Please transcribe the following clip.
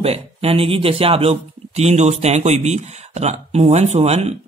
है, यानी कि जैसे आप लोग तीन दोस्त हैं कोई भी, मोहन, सोहन।